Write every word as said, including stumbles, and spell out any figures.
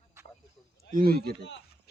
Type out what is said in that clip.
তিন উইকেটে।